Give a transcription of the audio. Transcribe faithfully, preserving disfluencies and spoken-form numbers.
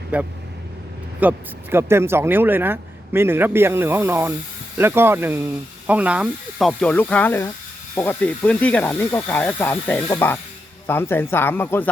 แบบ เกือบเกือบเต็ม สอง นิ้วเลยนะ มีหนึ่งระเบียงหนึ่งห้องนอน แล้วก็หนึ่งห้องน้ำตอบโจทย์ลูกค้าเลยครับปกติพื้นที่ขนาดนี้ก็ขายสามแสนกว่าบาทสามแสนสามบางคน